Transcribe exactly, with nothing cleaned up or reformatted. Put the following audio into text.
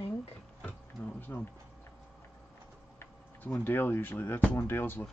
Think. No, there's no. It's the one Dale usually. That's the one Dale's looking.